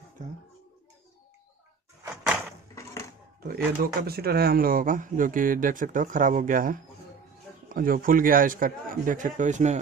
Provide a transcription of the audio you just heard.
तो ये दो कैपेसिटर है हम लोगों का, जो कि देख सकते हो ख़राब हो गया है, जो फूल गया है इसका देख सकते हो। इसमें।